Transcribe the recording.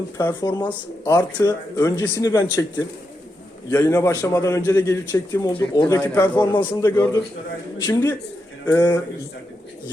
Performans artı öncesini ben çektim. Yayına başlamadan önce de gelip çektiğim oldu. Oradaki Çektin, aynen, performansını da gördüm. Şimdi.